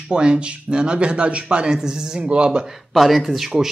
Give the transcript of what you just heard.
Expoentes, né? Na verdade, os parênteses englobam parênteses.